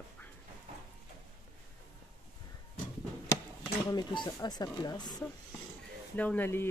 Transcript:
Je remets tout ça à sa place. Là, on a les